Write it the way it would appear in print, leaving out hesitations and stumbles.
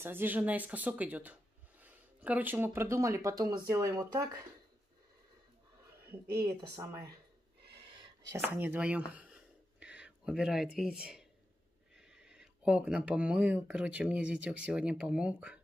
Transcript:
А здесь же наискосок идет. Короче, мы продумали, потом мы сделаем вот так. И это самое. Сейчас они вдвоем убирают, видите? Окна помыл. Короче, мне зятек сегодня помог.